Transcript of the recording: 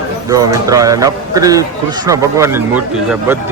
જો મિત્રો, આ નકરી કૃષ્ણ ભગવાનની મૂર્તિ છે બધી.